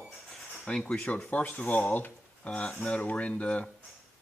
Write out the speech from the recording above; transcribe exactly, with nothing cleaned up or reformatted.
I think we should, first of all, uh, now that we're in the